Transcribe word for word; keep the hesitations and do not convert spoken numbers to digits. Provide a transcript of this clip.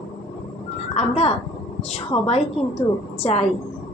আমরা সবাই কিন্তু চাই।